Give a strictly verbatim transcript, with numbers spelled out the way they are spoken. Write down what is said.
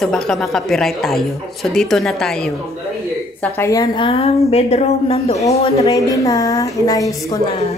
So baka maka-copyright tayo. So dito na tayo. Saka yan ang bedroom nandoon. Ready na. Inayos ko na.